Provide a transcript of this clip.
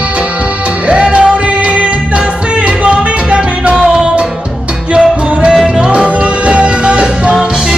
Pero ahorita sigo mi camino, yo juré no volver más contigo.